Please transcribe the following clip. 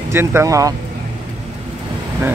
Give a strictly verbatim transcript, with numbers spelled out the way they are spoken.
真长哦。